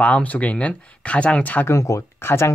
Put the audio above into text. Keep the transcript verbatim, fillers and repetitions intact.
마음속에 있는 가장 작은 곳, 가장